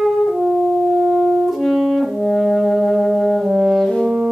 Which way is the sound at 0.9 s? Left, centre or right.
Right.